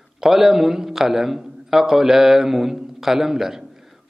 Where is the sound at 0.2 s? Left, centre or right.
Centre.